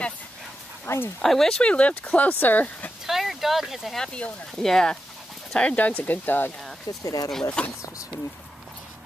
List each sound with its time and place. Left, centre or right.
0.8 s speech: left
1.2 s speech: centre; by 2.9 s left
3.1 s a sound: centre
4.0 s speech: centre
6.9 s speech: left
7.6 s speech: centre